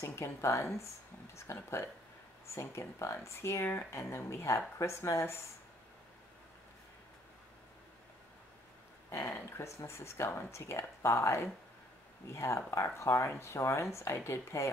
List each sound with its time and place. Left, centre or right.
0.0 s speech: left
9.1 s speech: left